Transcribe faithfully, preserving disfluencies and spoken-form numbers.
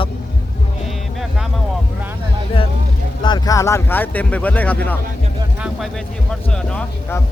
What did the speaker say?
มีแม่ค้ามาออกร้านอะไร เนี่ยร้านค้าร้านขายเต็มไปหมดเลยครับพี่น้อง กำลังจะเดินทางไปเวทีคอนเสิร์ตเนาะ ครับ